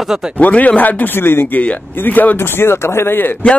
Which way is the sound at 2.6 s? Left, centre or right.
Left.